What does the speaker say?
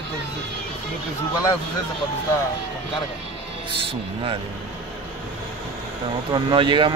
Entonces, lo que su balance es esa cuando está con carga. Su madre. Nosotros no llegamos.